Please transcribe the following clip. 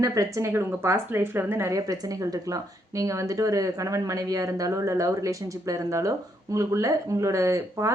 பிரச்சனைகள் உங்கள் பாஸ்ட் லைஃப்பில் வந்து நிறைய பிரச்சனைகள் இருக்கலாம். நீங்கள் வந்துட்டு ஒரு கணவன் மனைவியாக இருந்தாலோ இல்லை லவ் ரிலேஷன்ஷிப்பில் இருந்தாலோ உங்களுக்குள்ள உங்களோட.